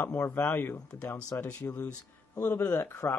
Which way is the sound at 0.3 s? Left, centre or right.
Left.